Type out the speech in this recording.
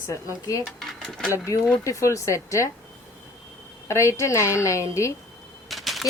നോക്കി, നല്ല beautiful set, rate 990.